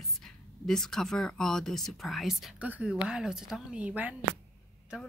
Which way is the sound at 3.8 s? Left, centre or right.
Right.